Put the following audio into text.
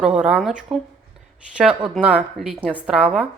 Доброго раночку. Ще одна літня страва.